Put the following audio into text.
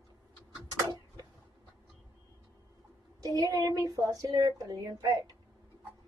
They named me fossil in a trillion pet.